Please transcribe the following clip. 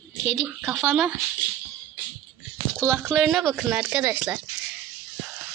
Kedi kafana. Kulaklarına bakın arkadaşlar.